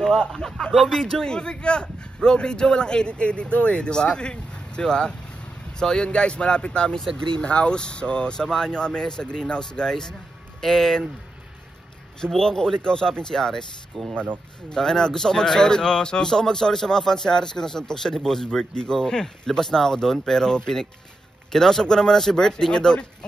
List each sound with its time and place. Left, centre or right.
0.0 s speech: centre
1.3 s speech: left
6.0 s speech: left
8.4 s speech: centre
10.6 s speech: centre
12.4 s speech: centre